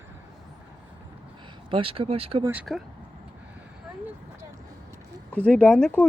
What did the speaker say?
Başka başka başka. Kuzey, ben de koy.